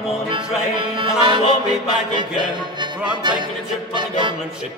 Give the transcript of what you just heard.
Morning train, and I won't be back again, for I'm taking a trip on the government ship.